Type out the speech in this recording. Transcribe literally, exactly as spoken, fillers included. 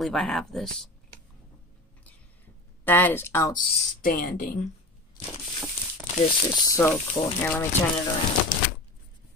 Believe I have this. That is outstanding. This is so cool. Here, let me turn it around.